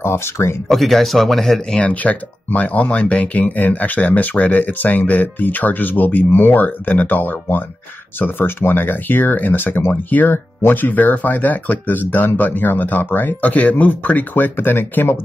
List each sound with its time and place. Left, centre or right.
0.0 s speech: left
0.7 s speech: centre
1.8 s speech: left